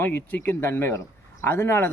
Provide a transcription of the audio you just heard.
இச்சிக்கும் தன்மை வரும். அதனால.